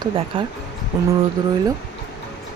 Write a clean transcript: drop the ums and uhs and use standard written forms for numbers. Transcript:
দেখার অনুরোধ রইল।